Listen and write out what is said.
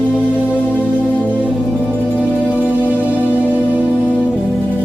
(no speech)